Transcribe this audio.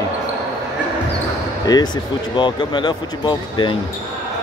Esse futebol aqui é o melhor futebol que tem.